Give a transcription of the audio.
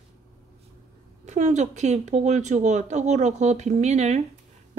풍족히 복을 주고 떡으로 그 빈민을.